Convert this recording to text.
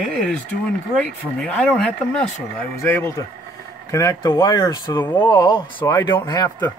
It is doing great for me. I don't have to mess with it. I was able to connect the wires to the wall so I don't have to.